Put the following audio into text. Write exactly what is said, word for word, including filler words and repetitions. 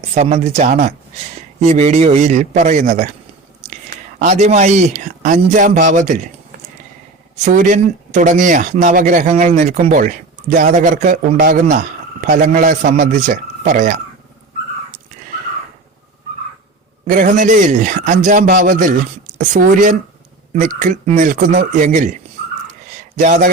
സംബന്ധിച്ചാണ് ഈ വീഡിയോയിൽ പറയുന്നത്. ആദ്യമായി അഞ്ചാം ഭാവത്തിൽ സൂര്യൻ തുടങ്ങിയ നവഗ്രഹങ്ങൾ നിൽക്കുമ്പോൾ ജാതകർക്ക് ഉണ്ടാകുന്ന ഫലങ്ങളെ സംബന്ധിച്ച് പറയാം. ഗ്രഹനിലയിൽ അഞ്ചാം ഭാവത്തിൽ സൂര്യൻ നിൽക്കുന്നു എങ്കിൽ ജാതക